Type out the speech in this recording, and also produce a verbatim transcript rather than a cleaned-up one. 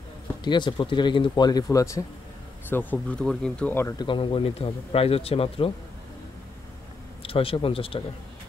ঠিক আছে? প্রতিটারই কিন্তু কোয়ালিটি ফুল আছে। সো খুব দ্রুত করে কিন্তু অর্ডারটি কনফার্ম করে নিতে হবে। প্রাইস হচ্ছে মাত্র ছয়শো পঞ্চাশ টাকা।